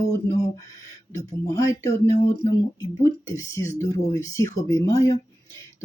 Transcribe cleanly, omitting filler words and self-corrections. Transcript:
Одного, допомагайте одне одному і будьте всі здорові. Всіх обіймаю.